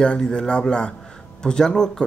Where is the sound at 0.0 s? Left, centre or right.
Centre.